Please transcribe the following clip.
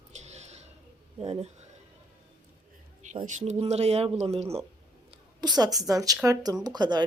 Yani ben şimdi bunlara yer bulamıyorum. Bu saksıdan çıkarttım bu kadar.